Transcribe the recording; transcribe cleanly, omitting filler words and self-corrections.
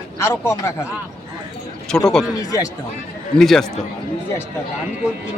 আরো কম রাখা যায়। ছোট কত? নিজে আসতে হবে। নিজে আসতে হবে। নিজে আসতে হবে। আমি গরু কিনি।